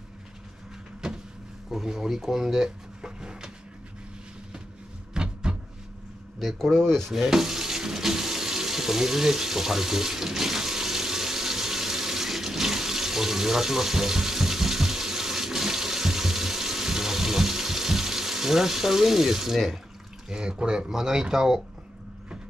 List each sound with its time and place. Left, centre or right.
1.0 s vehicle: centre
1.7 s speech: centre
5.1 s cupboard open or close: centre
6.6 s speech: centre
7.1 s water tap: centre
20.2 s speech: centre